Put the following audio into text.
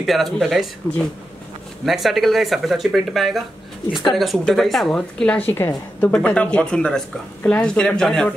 प्यारा सूट है गाइस जी। Next article guys Sabyasachi print में आएगा। इस तरह का सूट है गाइस, बहुत क्लासिक है। दुपट्टा बहुत सुंदर है इसका, क्लास दुपट्टा।